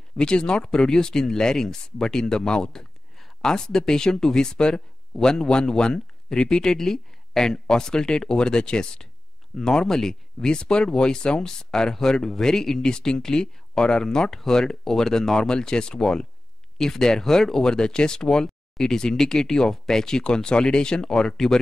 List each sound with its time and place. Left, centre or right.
0.2 s speech: left